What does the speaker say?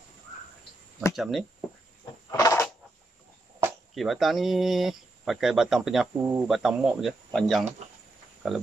Macam ni. Okey, batang ni pakai batang penyapu, batang mop je, panjang. Kalau